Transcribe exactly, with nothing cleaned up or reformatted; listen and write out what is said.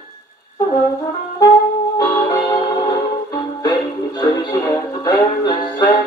They say she has a parasite.